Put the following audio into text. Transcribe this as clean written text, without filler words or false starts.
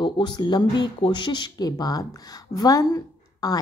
तो उस लंबी कोशिश के बाद वन।